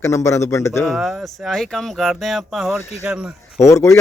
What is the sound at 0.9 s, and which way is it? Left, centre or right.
Speech, centre.